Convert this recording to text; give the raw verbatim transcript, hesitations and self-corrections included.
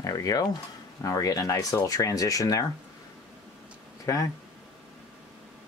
There we go. Now we're getting a nice little transition there. Okay.